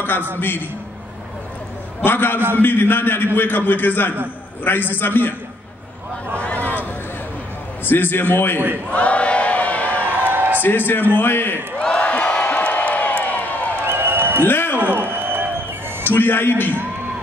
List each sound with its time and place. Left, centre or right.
0.0 s a man's voice: left
2.0 s a man's voice: left
6.4 s a sound: left
7.8 s a man's voice: left
8.9 s crowd: left
10.0 s a sound: right
10.6 s a man's voice: left
12.0 s crowd: left
13.8 s music: right
14.4 s music: left
14.8 s a sound: right
16.0 s a man's voice: left